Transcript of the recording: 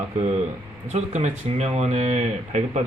그 소득금액 증명원을 발급받을.